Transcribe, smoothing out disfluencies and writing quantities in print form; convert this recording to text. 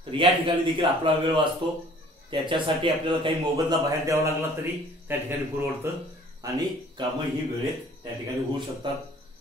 तर या ठिकाणी देखील आपला वेळ वाचतो. त्याच्यासाठी आपल्याला काही मोबदला बाहेर द्यावा लागला तरी त्या ठिकाणी पुरवडतं आणि कामं ही वेळेत त्या ठिकाणी होऊ शकतात.